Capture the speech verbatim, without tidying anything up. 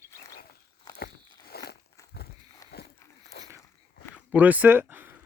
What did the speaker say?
Burası.